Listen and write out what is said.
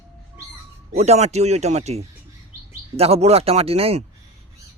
ওটা মাটি, ওইটা মাটি দেখো, বড় একটা মাটি নেই।